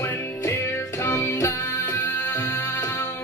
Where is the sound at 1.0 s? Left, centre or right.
Left.